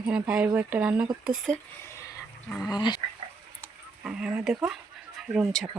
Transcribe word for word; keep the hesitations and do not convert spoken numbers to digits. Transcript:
এখানে ভাইয়ের বউ একটা রান্না করতেছে। আর আর আমার দেখো রুম ছাপা।